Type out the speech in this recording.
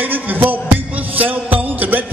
Before people, cell phones, and